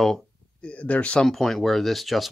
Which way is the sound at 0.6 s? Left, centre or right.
Left.